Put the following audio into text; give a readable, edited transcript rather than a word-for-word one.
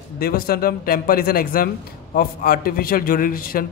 Devasthanam temple is an example of artificial jurisdiction.